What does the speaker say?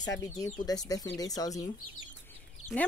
Sabidinho, puder se defender sozinho. Né,